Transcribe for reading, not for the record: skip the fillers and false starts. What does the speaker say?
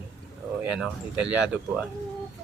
So, yan o, detalyado po ah.